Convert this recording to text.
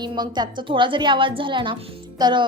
मग त्याचा थोडा जरी आवाज झाला ना तर.